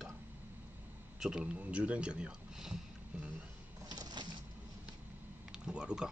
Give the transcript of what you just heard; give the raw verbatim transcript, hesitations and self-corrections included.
ちょっと充電器はねえや。うん。終わるか。